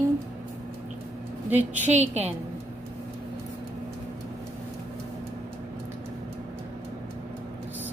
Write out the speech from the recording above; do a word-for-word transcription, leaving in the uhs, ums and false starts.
The chicken.